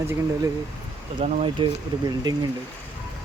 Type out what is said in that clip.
വെച്ചിട്ടുണ്ടെങ്കിൽ പ്രധാനമായിട്ട് ഒരു ബിൽഡിംഗ് ഉണ്ട്.